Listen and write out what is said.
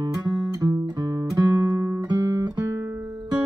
(no speech)